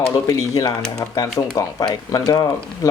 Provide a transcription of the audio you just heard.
เอารถไปรีที่ร้านนะครับ การส่งกล่องไป มันก็